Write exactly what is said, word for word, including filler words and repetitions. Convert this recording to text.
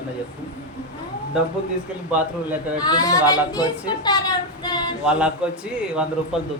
చెప్పు. డబ్బులు తీసుకెళ్ళి బాత్రూమ్ లెక్క పెట్టుకుంటే వాళ్ళ అక్క వచ్చి వాళ్ళ అక్క వచ్చి వంద రూపాయలు.